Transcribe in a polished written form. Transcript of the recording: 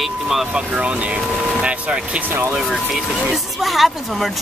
The motherfucker on there, and I started kissing all over her face. This is what happens when we're